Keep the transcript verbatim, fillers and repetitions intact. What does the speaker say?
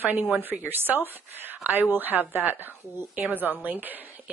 Finding one for yourself, I will have that Amazon link.